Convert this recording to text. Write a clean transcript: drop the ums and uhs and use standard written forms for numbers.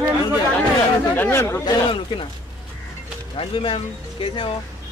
रुकिए ना। जानवी मैम कैसे हो?